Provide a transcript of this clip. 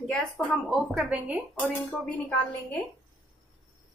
Gas को हम of कर देंगे और इनको भी निकाल लेंगे।